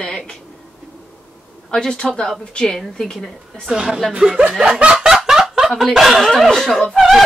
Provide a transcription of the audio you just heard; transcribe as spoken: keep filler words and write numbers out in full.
I just topped that up with gin, thinking it still had lemonade in it. I've literally just done a shot of gin.